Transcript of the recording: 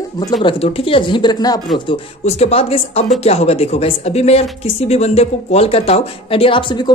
मतलब रख दो, ठीक है, या जहीं पे रखना है आप रख दो। उसके बाद गाइस अब क्या होगा देखो गाइस, अभी मैं यार किसी भी बंदे को कॉल करता हूँ एंड यार आप सभी को।